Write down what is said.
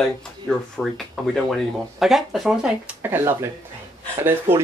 You're a freak, and we don't want any more. Okay, that's what I'm saying. Okay, lovely. And there's Paulie.